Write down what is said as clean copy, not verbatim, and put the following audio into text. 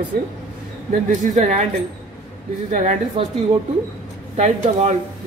Then this is the handle. This is the handle. First you go to tight the valve.